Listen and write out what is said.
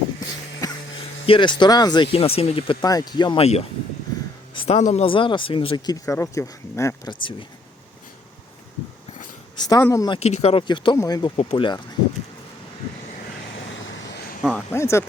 І ресторан, за який нас іноді питають, йо-майо. Станом на зараз він вже кілька років не працює. Станом на кілька років тому він був популярний. А, це.